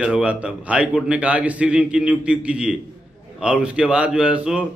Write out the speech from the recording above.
होगा। तब high court ने कहा कि शीघ्र इनकी नियुक्ति कीजिए और उसके बाद जो है सो।